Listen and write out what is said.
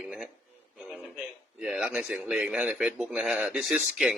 งนะฮะ อย่ารักในเสียงเพลงนะฮะใน Facebook นะฮะ This is เก่ง